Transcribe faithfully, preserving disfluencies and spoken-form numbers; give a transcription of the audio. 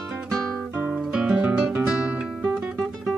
(no speech)